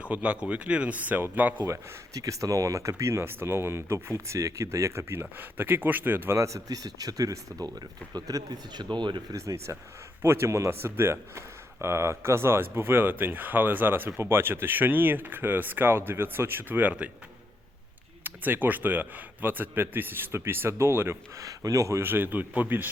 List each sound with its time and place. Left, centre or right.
0.0 s a man's voice: centre
1.6 s a man's voice: right
6.7 s speech: right
9.3 s a man's voice: right
18.2 s a man's voice: right
21.4 s a man's voice: right